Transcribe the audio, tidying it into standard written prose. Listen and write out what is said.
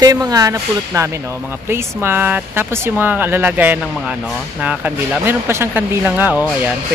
Ito yung mga napulot namin, oh, mga placemat, tapos yung mga lalagayan ng mga ano, na kandila. Meron pa siyang kandila nga, oh, ayan.